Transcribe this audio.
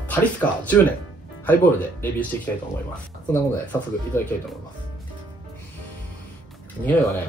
タリスカー10年ハイボールでレビューしていきたいと思います。そんなことで早速いただきたいと思います。匂いはね、